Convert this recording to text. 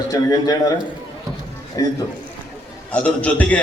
ಏನು ಜಯಣ್ಣರೇ ಇತ್ತು. ಅದ್ರ ಜೊತೆಗೆ.